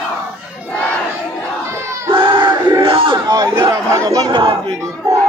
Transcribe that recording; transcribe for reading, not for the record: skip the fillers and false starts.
आओ इधर आओ, भागो, बंद करो वीडियो।